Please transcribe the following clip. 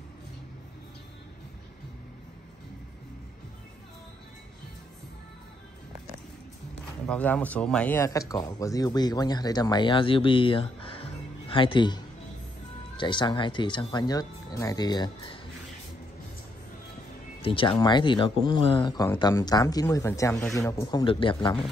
Báo giá một số máy cắt cỏ của Ryobi các bác nhá. Đây là máy Ryobi 2 thì, chạy xăng 2 thì, xăng pha nhớt. Cái này thì tình trạng máy thì nó cũng khoảng tầm 8-90% thôi chứ nó cũng không được đẹp lắm.